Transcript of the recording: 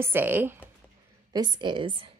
Say this is